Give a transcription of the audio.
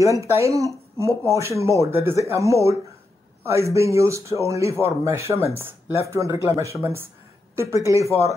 Even time motion mode, that is the M mode, is being used only for measurements, left ventricular measurements, typically for